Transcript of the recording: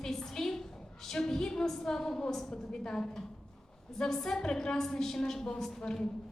Слів, щоб гідну славу Господу віддати за все прекрасне, що наш Бог створив.